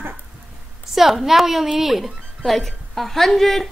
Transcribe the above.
So now we only need like 100.